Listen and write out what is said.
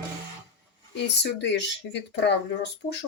І сюди ж відправлю розпушувач.